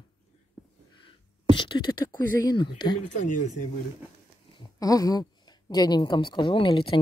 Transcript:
Что это такое за енот, а? Милиционеры с ней были. Угу. Дяденькам скажу, милиционер.